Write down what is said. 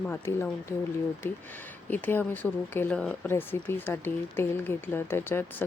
माती लावून ठेवली होती. इथे आम्ही सुरू केलं रेसिपीसाठी. तेल घेतलं, त्याच्यात.